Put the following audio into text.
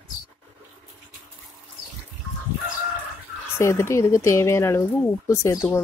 சேர்த்துட்டு இதுக்கு தேவையான அளவுக்கு உப்பு சேர்த்துக்கோங்க.